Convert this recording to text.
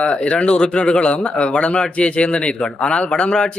இரண்டு உறுப்பினர்களும் வடமராட்சியை சேர்ந்தனீர்கள். ஆனால் வடமராட்சி